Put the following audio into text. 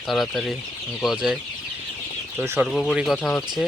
তাড়াতাড়ি গজায়। তো সর্বোপরি কথা হচ্ছে,